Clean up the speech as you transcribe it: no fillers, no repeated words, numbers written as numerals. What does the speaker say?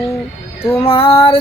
তোমার।